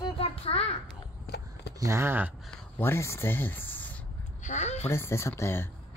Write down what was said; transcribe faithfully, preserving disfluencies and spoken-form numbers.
The pie. Yeah. What is this? Huh? What is this up there?